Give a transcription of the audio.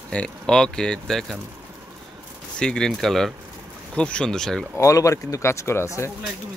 ওকে, দেখান sea green colour, খুব সুন্দর শাড়িগুলো, অল ওভার কিন্তু কাজ করা আছে।